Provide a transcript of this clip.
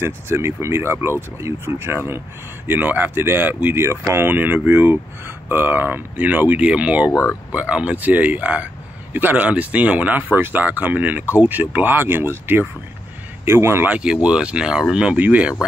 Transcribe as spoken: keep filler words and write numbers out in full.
Sent it to me for me to upload to my YouTube channel. You know, after that, we did a phone interview. Um, you know, we did more work. But I'm gonna tell you, I you gotta understand, when I first started coming into culture, blogging was different. It wasn't like it was now. Remember, you had